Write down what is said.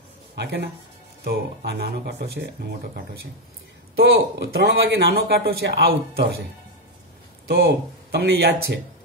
હા કે ના? તો આ નાનો કાંટો છે અને મોટો કાંટો છે. તો 3 વાગે નાનો કાંટો છે, આ ઉત્તર છે. તો તમને યાદ છે.